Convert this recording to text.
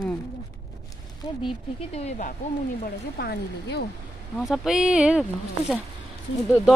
त्यहाँ धिप थियो कि त्यो उयो भएको मुनिबाट के पानीले के हो। सबै कस्तो छ।